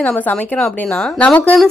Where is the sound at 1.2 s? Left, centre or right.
Left.